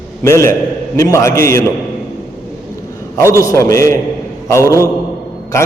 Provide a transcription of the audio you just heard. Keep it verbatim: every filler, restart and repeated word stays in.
ಮೇಲೆ ನಿಮ್ಮ ಹಾಗೆ ಏನು? ಹೌದು ಸ್ವಾಮಿ, ಅವರು.